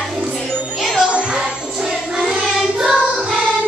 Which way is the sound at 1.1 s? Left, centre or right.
Centre.